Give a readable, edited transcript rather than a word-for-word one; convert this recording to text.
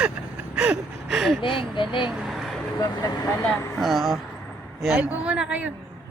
Galing, galing. Iba-vlog pala. Oo. Yan. Kain po muna kayo.